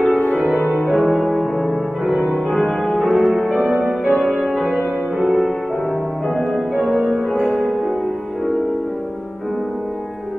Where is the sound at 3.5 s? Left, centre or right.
Right.